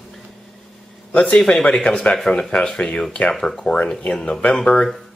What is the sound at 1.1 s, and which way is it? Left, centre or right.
Speech, left.